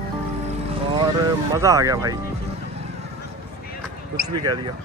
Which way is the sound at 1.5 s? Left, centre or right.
Centre.